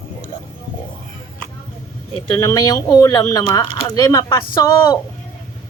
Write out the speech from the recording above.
Ulam ko. Ito naman yung ulam na maagay mapaso.